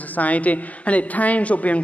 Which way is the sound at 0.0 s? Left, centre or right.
Left.